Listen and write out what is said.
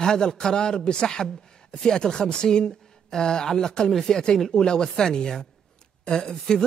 هذا القرار بسحب فئة 50 على الأقل من الفئتين الأولى والثانية في ظل.